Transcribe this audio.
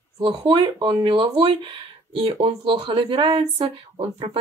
плохой, он меловой, и он плохо набирается, он пропадает.